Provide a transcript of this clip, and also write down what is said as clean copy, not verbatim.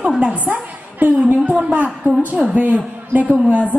Mục đặc sắc từ những thôn bạn cũng trở về để cùng.